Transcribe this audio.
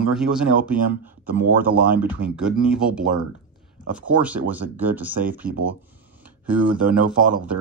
Longer he was in Elpiam, the more the line between good and evil blurred. Of course it was a good to save people who, though no fault of their